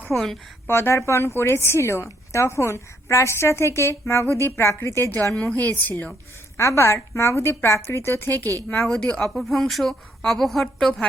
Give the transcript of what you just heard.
যখন পদার্পণ করেছিল তখন প্রাচ্যা থেকে মাগধী প্রাকৃতের জন্ম হয়েছিল। আবার মাগধী প্রাকৃত থেকে মাগধী অপভ্রংশ অবহট্ট।